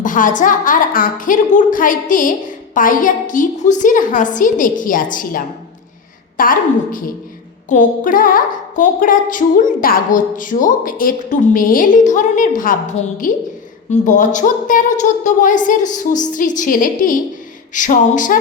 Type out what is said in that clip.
ভাজা আর আখের গুড় খাইতে পাইয়া কি খুশির হাসি দেখিয়াছিলাম তার মুখে। কোঁকড়া কোঁকড়া চুল, ডাগর চোখ, একটু মেয়েলি ধরনের ভাবভঙ্গি। বছর 13-14 বয়সের সুশ্রী ছেলেটি সংসার।